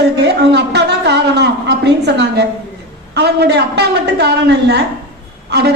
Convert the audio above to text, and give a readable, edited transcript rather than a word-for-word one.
அவங்க அப்பா தான் காரணம் அப்படின்னு சொன்னாங்க. அவங்களுடைய அப்பா மட்டும் காரணம் இல்ல, அவர்.